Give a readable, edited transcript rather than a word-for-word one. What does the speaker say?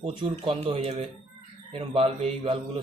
প্রচুর কন্দ হয়ে যাবে এরকম বাল্ব। এই বাল্বগুলো।